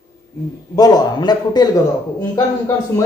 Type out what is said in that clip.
ᱵᱚᱞᱚᱜᱼᱟ, ᱢᱟᱱᱮ ᱯᱷᱩᱴᱮᱞ ᱜᱚᱫᱚᱜ ᱟᱠᱚ᱾ ᱚᱱᱠᱟᱱ ᱚᱱᱠᱟᱱ ᱥᱚᱢᱚᱭ᱾